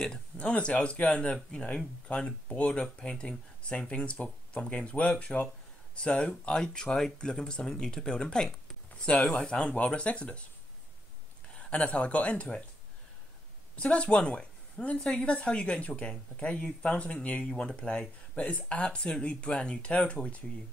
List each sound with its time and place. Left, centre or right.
0.4 s speech: left
11.5 s speech: left
13.7 s a woman's voice: left